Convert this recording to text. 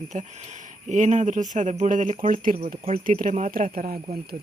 ಅಂತ. ಏನಾದರೂ ಸಹ ಅದರ ಬುಡದಲ್ಲಿ ಕೊಳ್ತಿರ್ಬೋದು, ಕೊಳ್ತಿದ್ರೆ ಮಾತ್ರ ಆ ಥರ ಆಗುವಂಥದ್ದು.